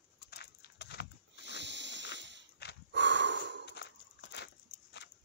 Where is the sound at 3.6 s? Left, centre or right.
Left.